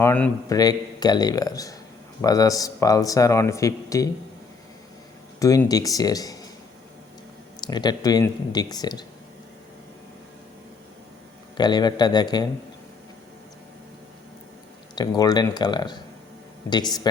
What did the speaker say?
Front brake caliper Bajaj Pulsar 150 twin ডিস্কের, এটা twin ডিস্কের ক্যালিবারটা দেখেন, এটা golden colour disk.